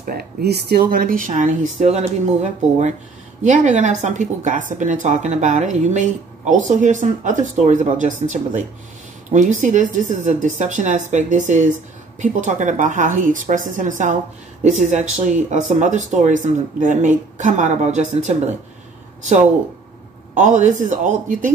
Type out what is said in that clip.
He's still going to be shining. He's still going to be moving forward. Yeah, they're going to have some people gossiping and talking about it. And you may also hear some other stories about Justin Timberlake. When you see this, this is a deception aspect. This is people talking about how he expresses himself. This is actually some other stories that may come out about Justin Timberlake. So all of this is all you think.